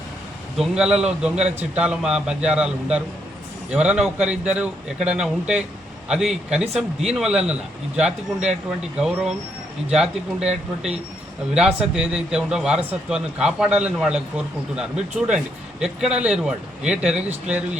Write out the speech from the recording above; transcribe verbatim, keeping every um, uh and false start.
దొంగలలో దొంగల చిట్టాలు మా బంజారాలు ఉండరు. ఎవరైనా ఒక్కరిద్దరు ఎక్కడైనా ఉంటే అది కనీసం దీనివలన ఈ జాతికి ఉండేటువంటి గౌరవం, ఈ జాతికి ఉండేటువంటి విరాసత్ ఏదైతే ఉందో వారసత్వాన్ని కాపాడాలని వాళ్ళని కోరుకుంటున్నారు. మీరు చూడండి, ఎక్కడా లేరు వాళ్ళు, ఏ టెర్రరిస్ట్ లేరు.